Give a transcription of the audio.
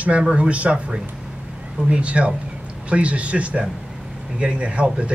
Member who is suffering, who needs help, please assist them in getting the help that they